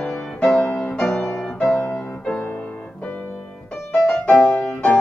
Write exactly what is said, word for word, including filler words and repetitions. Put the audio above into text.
(no speech)